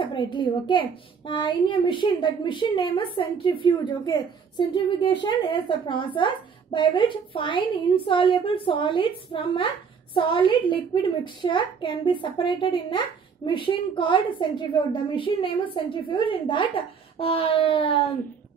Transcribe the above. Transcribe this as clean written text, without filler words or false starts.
Separately, okay. In a machine, that machine name is centrifuge. Okay, centrifugation is the process by which fine insoluble solids from a solid liquid mixture can be separated in a machine called centrifuge. The machine name is centrifuge. In that